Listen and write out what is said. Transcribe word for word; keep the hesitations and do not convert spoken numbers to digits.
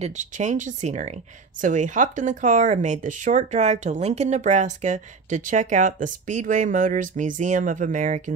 To change the scenery. So we hopped in the car and made the short drive to Lincoln, Nebraska to check out the Speedway Motors Museum of American.